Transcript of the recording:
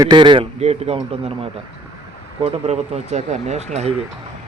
Material గేట్గా ఉంటుందన్నమాట. కూటమి ప్రభుత్వం వచ్చాక నేషనల్ హైవే.